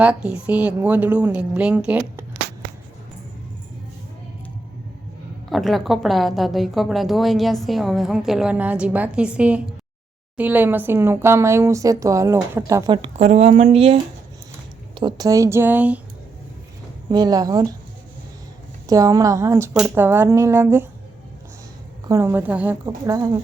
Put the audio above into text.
બાકી છે એક ગોદડું ને એક બ્લેન્કેટ. આટલા કપડાં હતા તો એ કપડાં ધોવાઈ ગયા છે, હવે હંકેલવાના હજી બાકી છે. સિલાઈ મશીનનું કામ આવ્યું છે તો હાલો ફટાફટ કરવા માંડીએ તો થઈ જાય વહેલા હર. ત્યાં હમણાં સાંજ પડતા વાર નહીં લાગે. ઘણા બધા હે કપડાં.